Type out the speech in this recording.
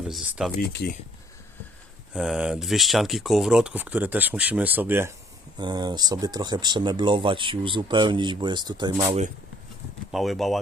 Zestawiki, dwie ścianki kołowrotków, które też musimy sobie trochę przemeblować i uzupełnić, bo jest tutaj mały, mały bałagan.